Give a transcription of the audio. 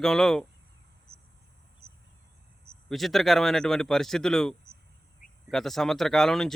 విచిత్రకరమైనటువంటి పరిస్థితులు గత సంవత్సర కాలం నుంచి.